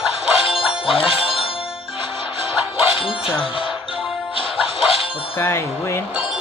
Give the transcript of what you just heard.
Yes. Úi trời. Ok, win.